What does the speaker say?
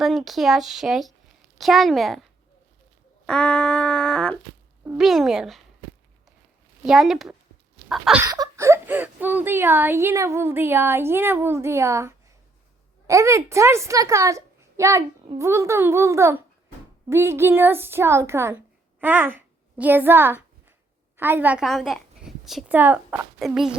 2 yaş şey. Kel mi? Aa, bilmiyorum. Yerli buldu ya. Yine buldu ya. Yine buldu ya. Evet, ters takar. Ya buldum buldum. Bilgin Özçalkan. Ha, ceza. Hadi bakalım de. Çıktı Bilgin.